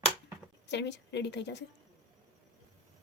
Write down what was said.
Sandwich ready થઈ જશે.